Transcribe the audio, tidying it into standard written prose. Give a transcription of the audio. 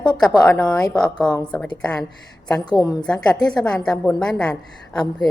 พบกับผอ.น้อยผอ.กองสวัสดิการสังคม สังกัดเทศบาลตำบลบ้านด่านอำเภอ